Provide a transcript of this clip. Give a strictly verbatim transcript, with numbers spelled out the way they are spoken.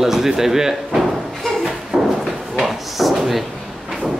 Ase tai be. Wah, sabi.